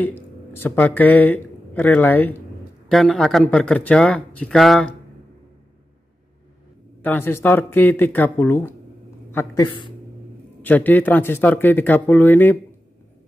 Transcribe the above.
Sebagai relay dan akan bekerja jika transistor Q30 aktif. Jadi transistor Q30 ini